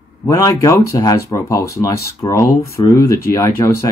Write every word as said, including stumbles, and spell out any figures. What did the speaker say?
When I go to Hasbro Pulse and I scroll through the G I. Joe section,